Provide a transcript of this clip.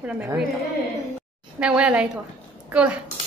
不然没味道。来，我也来一坨，够了。